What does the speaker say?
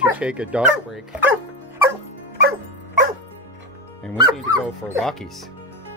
To take a dog break. And we need to go for walkies.